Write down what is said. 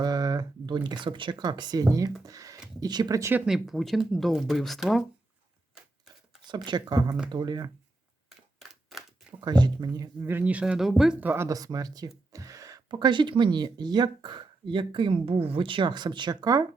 Доньки Собчака Ксенії. І чи причетний Путін до вбивства Собчака Анатолія? Покажіть мені. Вірніше, не до вбивства, а до смерті. Покажіть мені, яким був в очах Собчака.